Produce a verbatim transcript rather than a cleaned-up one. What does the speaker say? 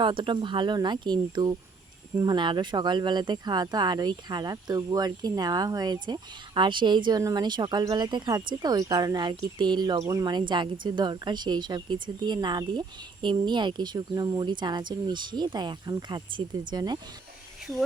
অতটা ভালো না, কিন্তু মানে আরও সকালবেলাতে খাওয়া তো আরোই খারাপ, তবুও আর কি নেওয়া হয়েছে। আর সেই জন্য মানে সকালবেলাতে খাচ্ছি তো ওই কারণে আর কি তেল লবণ মানে যা কিছু দরকার সেই সব কিছু দিয়ে না দিয়ে এমনি আর কি শুকনো মুড়ি চানাচুর মিশিয়ে তাই এখন খাচ্ছি দুজনে। শুভ।